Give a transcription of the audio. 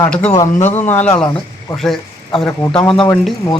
നാട്ടിൽ നിന്ന് വന്നത് നാലാളാണ്. പക്ഷേ അവരെ കൂട്ടാൻ വന്ന വണ്ടി 3.